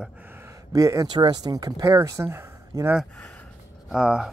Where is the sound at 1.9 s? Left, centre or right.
Right.